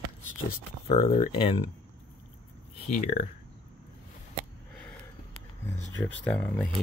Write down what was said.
It's just further in here. This drips down on the